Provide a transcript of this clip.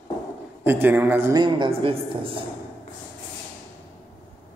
Y tiene unas lindas vistas.